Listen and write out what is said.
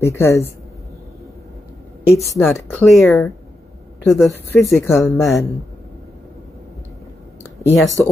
Because it's not clear to the physical man. He has to